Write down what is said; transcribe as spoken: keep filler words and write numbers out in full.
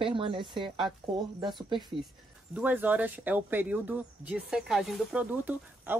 permanecer a cor da superfície. Duas horas é o período de secagem do produto.